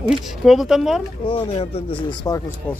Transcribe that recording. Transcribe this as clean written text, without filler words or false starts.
3 Cobalt ham bormi? O, ne ham Spark.